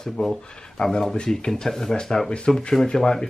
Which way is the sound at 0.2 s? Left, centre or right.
Centre.